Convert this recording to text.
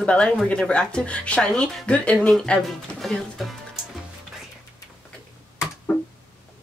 Isabella, and we're gonna react to SHINee, Good Evening Evie. Okay, let's go. Okay.